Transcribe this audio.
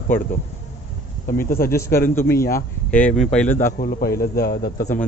पडतो. तर मी तर सजेस्ट करेन तुम्ही या. हे मी पहिलंच दाखवलं, पहिलंच दत्ताचं मंदिर.